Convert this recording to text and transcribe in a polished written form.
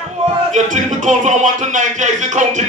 You think we count from 1 to 90, is it counting?